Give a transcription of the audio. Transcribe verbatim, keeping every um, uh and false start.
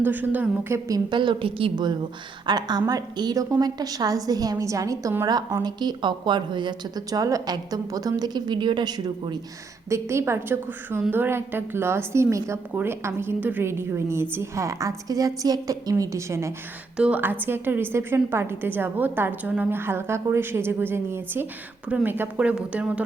সুন্দর সুন্দর মুখে পিম্পল ওঠে, কি বলবো। আর আমার এই রকম একটা সাজ দেখে আমি জানি তোমরা অনেকেই অকওয়ার্ড হয়ে যাচ্ছ। তো চলো একদম প্রথম থেকে ভিডিওটা শুরু করি। দেখতেই পারছো খুব সুন্দর একটা গ্লসি মেকআপ করে আমি কিন্তু রেডি হয়ে নিয়েছি। হ্যাঁ, আজকে যাচ্ছি একটা ইমিটেশনে। তো আজকে একটা রিসেপশন পার্টিতে যাব, তার জন্য আমি হালকা করে সেজে গুজে নিয়েছি, পুরো মেকআপ করে ভূতের মতো।